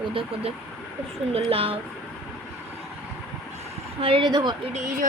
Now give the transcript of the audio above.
দেখো দেখো, খুব সুন্দর লাভ। আর এটা দেখো, এটা এই।